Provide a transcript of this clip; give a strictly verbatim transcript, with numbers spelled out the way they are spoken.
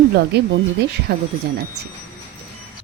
ব্লগে বন্ধুদের স্বাগত জানাচ্ছি।